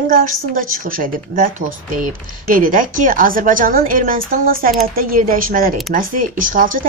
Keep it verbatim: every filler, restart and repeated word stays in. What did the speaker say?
Qarşısında çıxış edib və tost deyib. Qeyd edək ki, Azərbaycanın Ermənistanla sərhəddə yerdəyişmələr etməsi işğalçı.